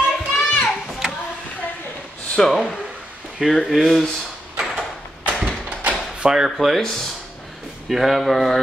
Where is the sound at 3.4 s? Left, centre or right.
Centre.